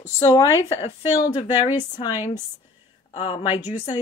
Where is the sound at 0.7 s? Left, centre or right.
Left.